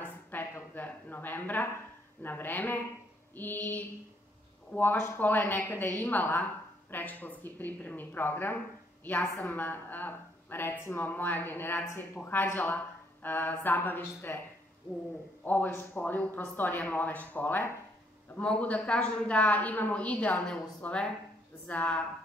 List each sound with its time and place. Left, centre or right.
0.0 s a sound: left
2.2 s a woman's voice: left
15.4 s a woman's voice: left